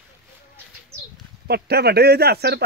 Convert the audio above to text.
پٹھے وڈھے جاسن۔